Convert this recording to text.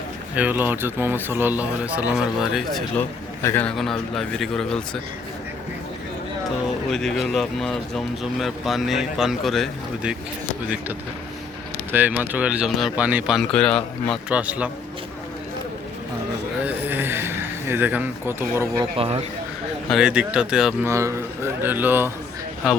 এ হলো হযরত মুহাম্মদ সাল্লাল্লাহু আলাইহি সাল্লামের বাড়ি ছিল, এখানে এখন লাইব্রেরি করে ফেলছে। তো ওইদিকে হলো আপনার জমজমের পানি পান করে ওই দিকটাতে। তো এই মাত্র খালি জমজমের পানি পান করে মাত্র আসলাম। আর এই দেখেন কত বড় বড় পাহাড়। আর এই দিকটাতে আপনার এটা হলো আবু।